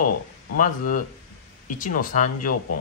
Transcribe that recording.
まず1の3乗根。